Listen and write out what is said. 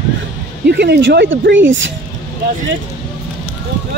You can enjoy the breeze. Doesn't it?